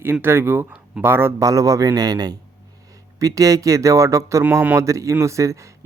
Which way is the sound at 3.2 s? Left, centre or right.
Right.